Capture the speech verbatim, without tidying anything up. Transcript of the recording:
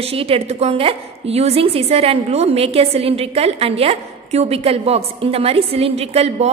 Sheet எடுத்துக்கோங்க. Using scissor and glue, make a cylindrical and a cubical box. இந்த மாதிரி cylindrical box.